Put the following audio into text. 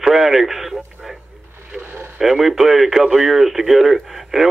Frantics. And we played a couple years together. And then